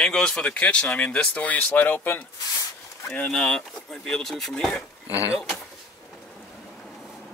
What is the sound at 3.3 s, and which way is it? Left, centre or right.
Speech, centre.